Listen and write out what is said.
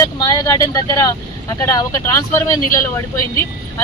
మాయా garden దగ్గర అక్కడ ఒక ట్రాన్స్ఫార్మర్ నీళ్ళలో పడిపోయింది.